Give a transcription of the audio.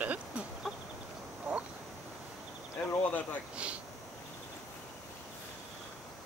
Det är bra där, tack.